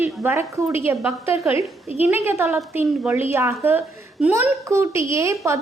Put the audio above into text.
வரக்கூடிய பக்தர்கள் இணையதளத்தின் வழியாக முன்கூட்டியே.